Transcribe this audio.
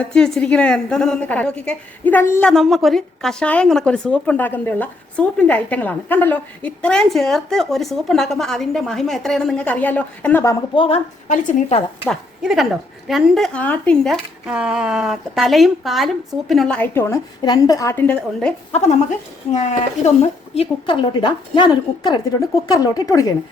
വെച്ചിരിക്കണ എന്തെന്നൊന്ന് കണ്ടുനോക്കിക്കേ. ഇതെല്ലാം നമുക്കൊരു കഷായം കണക്കൊരു സൂപ്പ് ഉണ്ടാക്കുന്നതുള്ള സൂപ്പിന്റെ ഐറ്റങ്ങളാണ്. കണ്ടല്ലോ, ഇത്രയും ചേർത്ത് ഒരു സൂപ്പ് ഉണ്ടാക്കുമ്പോൾ അതിന്റെ മഹിമ എത്രയാണെന്ന് നിങ്ങൾക്ക് അറിയാലോ. എന്നാ നമുക്ക് പോകാം, വലിച്ചു നീട്ടാതെ. ദാ ഇത് കണ്ടോ, രണ്ട് ആട്ടിന്റെ തലയും കാലും സൂപ്പിനുള്ള ഐറ്റമാണ്. രണ്ട് ആട്ടിന്റെ ഉണ്ട്. അപ്പോൾ നമുക്ക് ഇതൊന്ന് ഈ കുക്കറിലോട്ട് ഇടാം. ഞാനൊരു കുക്കർ എടുത്തിട്ടുണ്ട്, കുക്കറിലോട്ട് ഇട്ട് കൊടുക്കുകയാണ്.